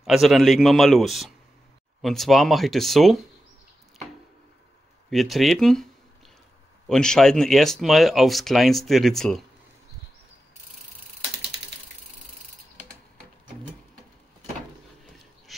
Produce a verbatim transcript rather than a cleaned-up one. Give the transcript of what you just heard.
Also dann legen wir mal los. Und zwar mache ich das so. Wir treten und schalten erstmal aufs kleinste Ritzel.